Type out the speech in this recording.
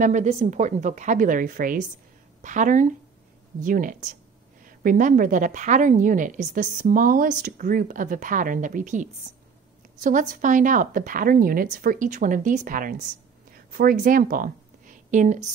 Remember this important vocabulary phrase, pattern unit. Remember that a pattern unit is the smallest group of a pattern that repeats. So let's find out the pattern units for each one of these patterns. For example, in